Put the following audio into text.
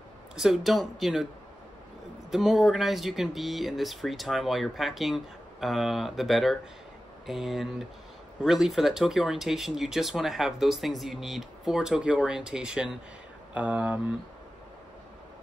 So don't, you know, the more organized you can be in this free time while you're packing, the better. And really for that Tokyo orientation, you just want to have those things you need for Tokyo orientation.